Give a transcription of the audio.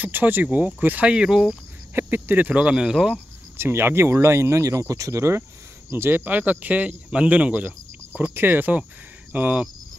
축 처지고 그 사이로 햇빛들이 들어가면서 지금 약이 올라 있는 이런 고추들을 이제 빨갛게 만드는 거죠. 그렇게 해서.